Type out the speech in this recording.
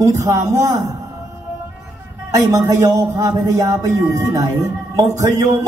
กูถามว่า ไอ้มังคยอพาเพทยาไปอยู่ที่ไหน มังคยอ